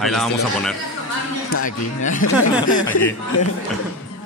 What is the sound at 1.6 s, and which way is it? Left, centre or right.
Speech, left.